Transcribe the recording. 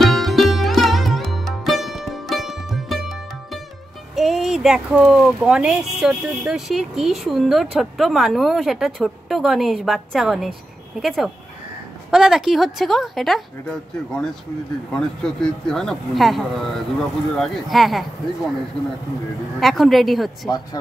এই দেখো গণেশ চতুর্দশীর কি সুন্দর ছোট্ট মানুষ, একটা ছোট্ট গণেশ, বাচ্চা গণেশ, দেখেছো? ও দাদা কি হচ্ছে গো এটা? এটা হচ্ছে গণেশ পুজো, যে গণেশ চতুর্থী হয় না, হ্যাঁ, দুর্গা পুজোর আগে, হ্যাঁ হ্যাঁ, এই গণেশগুলো এখন রেডি হচ্ছে। এখন রেডি হচ্ছে। বাচ্চা।